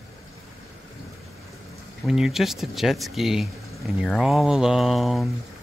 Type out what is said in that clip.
When you're just a jet ski and you're all alone.